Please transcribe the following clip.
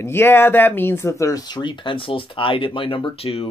And yeah, that means that there's 3 pencils tied at my number 2.